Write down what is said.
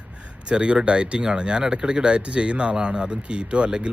ചെറിയൊരു ഡയറ്റിംഗ് ആണ്. ഞാൻ ഇടയ്ക്കിടയ്ക്ക് ഡയറ്റ് ചെയ്യുന്ന ആളാണ്. അതും കീറ്റോ അല്ലെങ്കിൽ